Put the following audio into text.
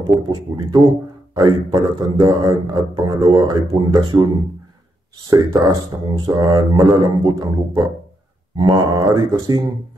Purpose po nito ay palatandaan at pangalawa ay pundasyon sa itaas na kung saan malalambot ang lupa. Maaari kasing